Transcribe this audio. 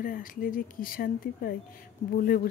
আসলে যে কী শান্তি পাই বলে।